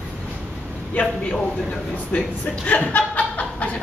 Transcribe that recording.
You have to be old to know these things.